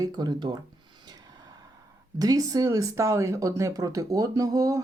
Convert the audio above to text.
Коридор. Дві сили стали одне проти одного.